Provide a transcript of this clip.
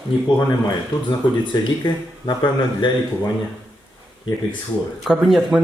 Нікого немає. Тут знаходяться ліки, напевно, для лікування якихось хворих. Кабінет ми.